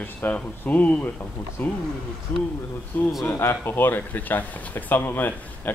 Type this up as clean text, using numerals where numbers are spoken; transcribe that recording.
Все гуцули, там гуцули, гуцули, гуцули, ехо гори кричать. Так само ми, як.